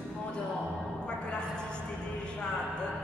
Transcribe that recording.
Cependant, quoique l'artiste ait déjà donné.